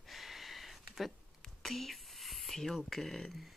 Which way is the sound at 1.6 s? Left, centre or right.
Centre.